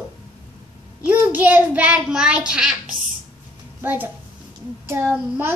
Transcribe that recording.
You give back my caps. But the monkey.